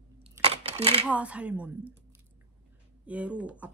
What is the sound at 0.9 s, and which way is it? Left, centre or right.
Speech, centre.